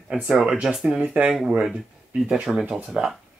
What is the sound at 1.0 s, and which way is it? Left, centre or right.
Speech, right.